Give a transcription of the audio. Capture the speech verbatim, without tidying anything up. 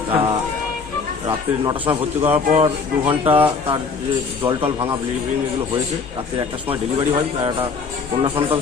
তা রাত্রি নটার সময় ভর্তি করার পর দু ঘন্টা তার যে জল টল ভাঙা, ব্লিডিং ফ্লিডিং এগুলো হয়েছে। রাত্রি একটার সময় ডেলিভারি হয়, তার একটা কন্যা সন্তান।